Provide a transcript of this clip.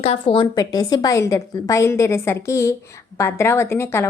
ఇంకా ఫోన్ పెట్టేసి బయలుదేరుతుంది. బయలుదేరేసరికి భద్రావతిని.